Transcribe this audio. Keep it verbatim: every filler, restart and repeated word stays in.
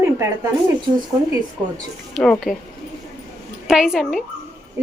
నేను పెడతాను, మీరు చూసుకొని తీసుకోవచ్చు. ఓకే, ప్రైస్ అండి?